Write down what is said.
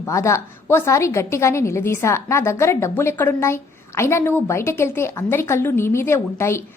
బాధ. ఓసారి గట్టిగానే నిలదీశా, నా దగ్గర డబ్బులెక్కడున్నాయి? అయినా నువ్వు బయటకెళ్తే అందరి కళ్ళు నీ మీదే ఉంటాయి.